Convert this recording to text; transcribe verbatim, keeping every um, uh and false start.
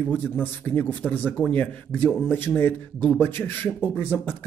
Приводит нас в книгу Второзакония, где он начинает глубочайшим образом.